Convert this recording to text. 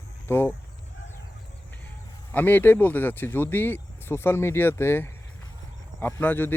তো আমি এটাই বলতে চাচ্ছি, যদি সোশ্যাল মিডিয়াতে আপনার যদি